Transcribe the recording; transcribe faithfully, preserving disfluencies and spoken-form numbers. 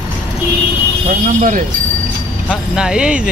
ছয় নম্বরে। হ্যাঁ, না এই যে।